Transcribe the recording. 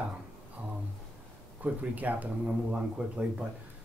Town. Quick recap, and I'm gonna move on quickly, but